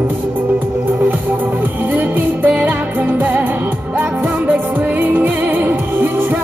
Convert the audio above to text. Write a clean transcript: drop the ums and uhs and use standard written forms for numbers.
You think that I come back swinging. You try.